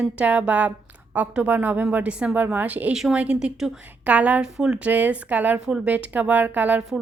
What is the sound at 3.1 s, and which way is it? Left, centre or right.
Speech, right.